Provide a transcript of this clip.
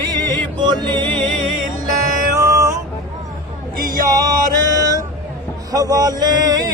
بولی، لے او یار حوالے۔